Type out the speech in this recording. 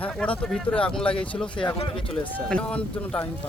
হ্যাঁ, ওরা তো ভিতরে আগুন লাগিয়েছিল, সেই আগুন থেকে চলে এসেছে। আমার জন্য টাইম।